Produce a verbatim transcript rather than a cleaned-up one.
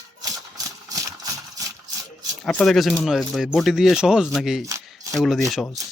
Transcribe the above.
আপনাদের কাছে মনে হয় ভাই, বটি দিয়ে সহজ নাকি এগুলো দিয়ে সহজ?